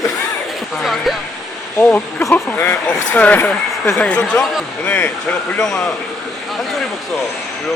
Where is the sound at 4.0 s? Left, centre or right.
Centre.